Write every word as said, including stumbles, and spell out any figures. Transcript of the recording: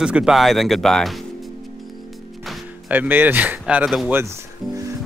Is goodbye, then goodbye. I made it out of the woods.